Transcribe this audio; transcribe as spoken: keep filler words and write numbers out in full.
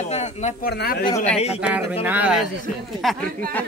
No es por nada, pero esta está arruinada.